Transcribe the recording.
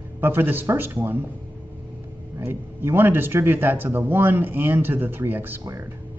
But for this first one, right, you want to distribute that to the 1 and to the 3x squared.